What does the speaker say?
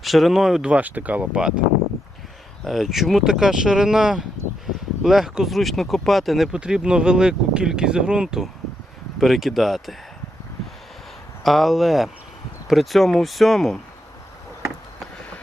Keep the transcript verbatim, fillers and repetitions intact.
Шириною два штика лопати. Е, Чому така ширина? Легко, зручно копати, не потрібно велику кількість ґрунту перекидати. Але при цьому всьому.